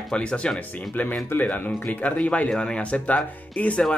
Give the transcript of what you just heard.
Actualizaciones. Simplemente le dan un clic arriba y le dan en aceptar y se van.